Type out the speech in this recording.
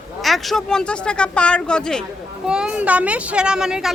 150 টাকা পার গজে, কম দামে সেরা মানের।